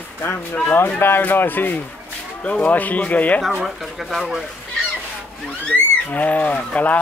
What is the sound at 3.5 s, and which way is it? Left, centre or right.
Speech, centre.